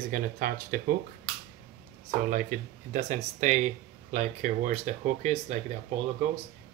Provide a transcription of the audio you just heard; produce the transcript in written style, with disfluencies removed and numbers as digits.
It's gonna touch the hook, so like it doesn't stay like where's the hook is, like the Apollo goes.